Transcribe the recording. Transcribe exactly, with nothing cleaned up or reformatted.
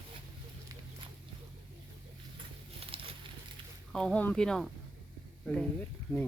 เขาห่มพี่น้อง เออนิ่ง